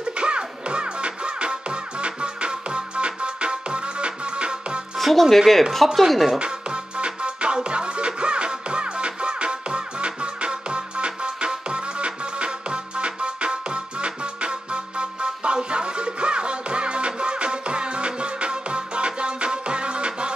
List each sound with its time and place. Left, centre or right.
0.0 s music: right
4.9 s speech: centre
6.3 s music: right